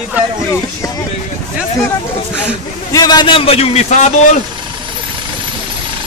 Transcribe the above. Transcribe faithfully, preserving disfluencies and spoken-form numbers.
Nyilván nem vagyunk mi fából.